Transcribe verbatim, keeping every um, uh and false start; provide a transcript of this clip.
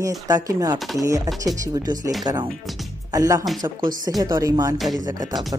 ताकि मैं आपके लिए अच्छी अच्छी वीडियोस लेकर आऊँ। अल्लाह हम सबको सेहत और ईमान का रिज़्क़ अता।